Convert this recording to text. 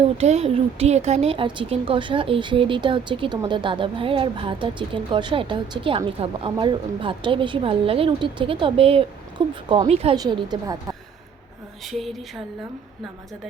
উঠে রুটি এখানে আর চিকেন কষা। এই সেহরিটা হচ্ছে কি তোমাদের দাদা ভাইয়ের, আর ভাত আর চিকেন কষা এটা হচ্ছে কি আমি খাবো। আমার ভাতটাই বেশি ভালো লাগে রুটির থেকে, তবে খুব কমই খাই সেহরিতে ভাত। সেহরি সারলাম, নামাজ আদায়।